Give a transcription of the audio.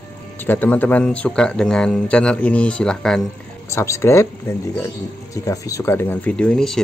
Jika teman-teman suka dengan channel ini, silahkan subscribe, dan juga jika suka dengan video ini